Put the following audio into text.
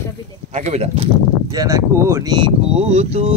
బిడ్డ జనకు నీ కూతురు.